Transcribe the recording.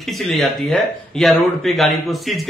खींच ले जाती है या रोड पे गाड़ी को सीज।